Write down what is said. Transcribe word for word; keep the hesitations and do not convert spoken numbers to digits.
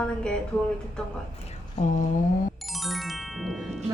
하는 게 도움이 됐던 것 같아요. 어.